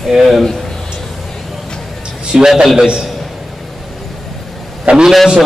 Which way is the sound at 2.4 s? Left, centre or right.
Centre.